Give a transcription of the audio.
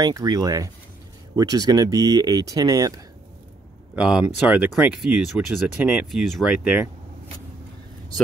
Crank relay, which is going to be a 10 amp, sorry, the crank fuse, which is a 10 amp fuse right there. So